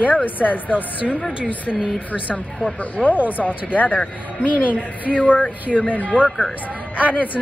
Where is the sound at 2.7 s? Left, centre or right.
Left.